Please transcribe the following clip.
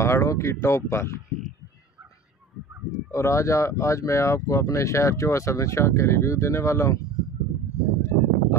पहाड़ों की टॉप पर। और आज मैं आपको अपने शहर चोआ सैदन शाह के रिव्यू देने वाला हूँ।